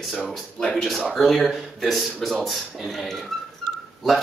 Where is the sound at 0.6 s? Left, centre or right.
Centre.